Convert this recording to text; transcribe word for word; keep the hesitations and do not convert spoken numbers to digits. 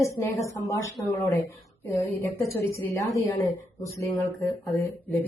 സ്നേഹ സംഭാഷണങ്ങളോടെ രക്തച്ചൊരിച്ചിലില്ലാതെയാണ് മുസ്ലിങ്ങൾക്ക് അത് ലഭിച്ചത്.